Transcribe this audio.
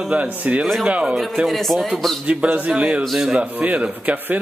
Verdade, seria legal ter um ponto de brasileiro dentro da feira, porque a feira